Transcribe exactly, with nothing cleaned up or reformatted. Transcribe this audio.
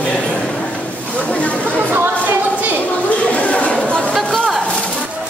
触って気持ちいい。あったかい。